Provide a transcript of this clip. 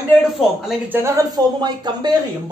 Standard form അല്ലെങ്കിൽ general ഫോമുമായി compare ചെയ്യുമ്പോൾ.